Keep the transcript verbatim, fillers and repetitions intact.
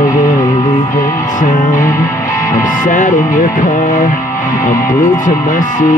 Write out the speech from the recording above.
We're leaving town. I'm sat in your car, I'm glued to my seat.